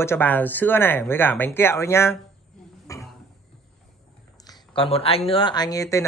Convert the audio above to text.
Cho bà sữa này với cả bánh kẹo đấy nhá. Còn một anh nữa, anh ấy tên.